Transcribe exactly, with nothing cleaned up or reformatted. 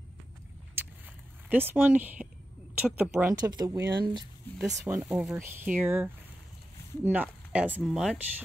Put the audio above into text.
This one took the brunt of the wind. This one over here, not as much.